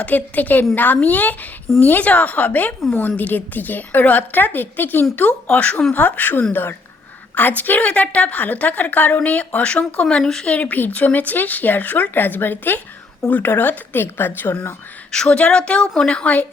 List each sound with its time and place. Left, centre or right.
0.0 s a woman's voice: left
15.1 s a woman's voice: centre